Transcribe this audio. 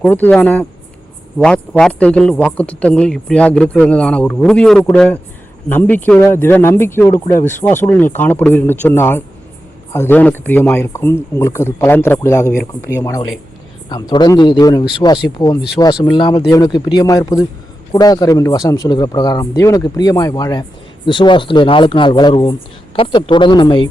கொடுத்ததான வார்த்தைகள், வாக்குத்தத்தங்கள் இப்படியாக இருக்கிறதான ஒரு உறுதியோடு கூட, நம்பிக்கையோட, திட நம்பிக்கையோடு கூட, விசுவாசோடு நீங்கள் காணப்படுவீர்கள் என்று சொன்னால் அது தேவனுக்கு பிரியமாயிருக்கும். உங்களுக்கு அது பலன் தரக்கூடியதாகவே இருக்கும். பிரியமானவர்களே, நாம் தொடர்ந்து தேவனை விசுவாசிப்போம். விசுவாசம் இல்லாமல் தேவனுக்கு பிரியமாயிருப்பது கூடாத காரியம் என்று வசனம் சொல்லுகிற பிரகாரம் தேவனுக்கு பிரியமாய் வாழ விசுவாசத்திலே நாளுக்கு நாள் வளருவோம். கர்த்தர் தொடர்ந்து நம்மை